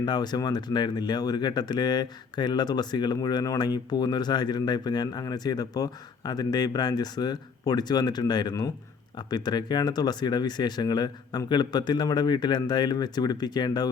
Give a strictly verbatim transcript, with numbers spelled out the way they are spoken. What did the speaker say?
ആവശ്യം വന്നിട്ടുണ്ടായിരുന്നില്ല. ഒരു ഘട്ടത്തിൽ കയ്യിലുള്ള തുളസികൾ മുഴുവൻ ഉണങ്ങിപ്പോകുന്ന ഒരു സാഹചര്യം ഉണ്ടായപ്പോൾ ഞാൻ അങ്ങനെ ചെയ്തപ്പോൾ അതിന്റെ ഈ ബ്രാഞ്ചസ് പൊടിച്ച് വന്നിട്ടുണ്ടായിരുന്നു. അപ്പോൾ ഇത്രയൊക്കെയാണ് തുളസിയുടെ വിശേഷങ്ങൾ. നമുക്ക് എളുപ്പത്തിൽ നമ്മുടെ വീട്ടിൽ എന്തായാലും വെച്ച് പിടിപ്പിക്കേണ്ട.